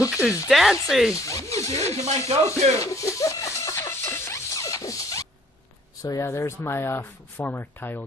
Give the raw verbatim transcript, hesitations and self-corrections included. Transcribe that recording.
Goku's dancing! What are you doing to my Goku? So yeah, there's my uh, former title.